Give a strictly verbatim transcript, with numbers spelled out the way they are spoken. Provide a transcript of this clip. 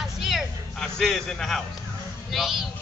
Azir. Azir's in the house. Naeem.